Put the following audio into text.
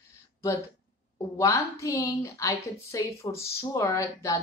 But one thing I could say for sure that